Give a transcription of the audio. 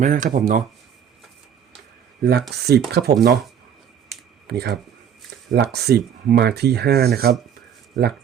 มาครับผมเนาะ หลัก10ครับผมเนาะ นี่ครับ หลัก10มาที่5นะครับ หลัก